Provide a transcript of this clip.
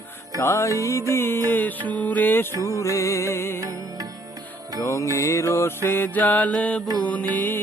তাই দিয়ে সুরে সুরে রঙে রসে জাল বুনি।